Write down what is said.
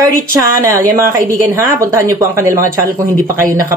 Channel. Yan mga kaibigan ha, puntahan niyo po ang kanilang mga channel kung hindi pa kayo.